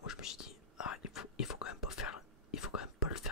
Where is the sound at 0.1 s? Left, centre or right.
Left.